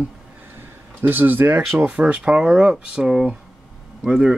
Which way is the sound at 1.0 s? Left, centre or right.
Right.